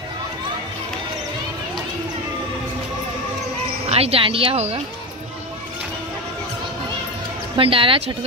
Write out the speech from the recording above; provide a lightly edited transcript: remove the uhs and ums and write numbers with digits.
आज डांडिया होगा, भंडारा छठवें।